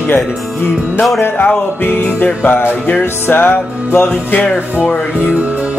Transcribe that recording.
You know that I will be there by your side, love and care for you.